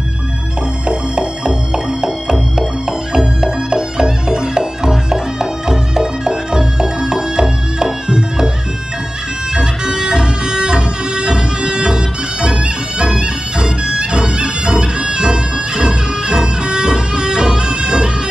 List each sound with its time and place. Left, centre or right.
0.8 s music: right
9.5 s music: right